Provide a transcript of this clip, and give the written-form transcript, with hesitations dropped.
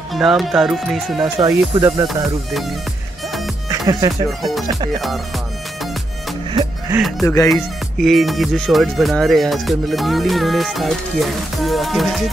नाम तारुफ नहीं सुना, सो आइए खुद अपना तारुफ देंगे। This is your host AR Khan. तो गाइस ये इनकी जो शॉर्ट्स बना रहे हैं आजकल, मतलब न्यूली इन्होंने स्टार्ट किया है।